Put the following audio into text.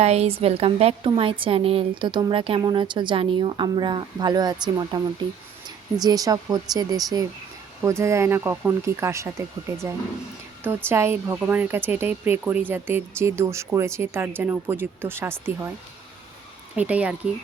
Guys, welcome back to my channel. তো তোমরা কেমন আছো জানিও, আমরা ভালো আছি মোটামুটি। যেসব হচ্ছে দেশে বোঝা যায় না কখন কি কার সাথে ঘটে যায়। তো চাই ভগবানের কাছে এটাই প্রে করি যাতে যে দোষ করেছে তার যেন উপযুক্ত শাস্তি হয়, এটাই আর কি।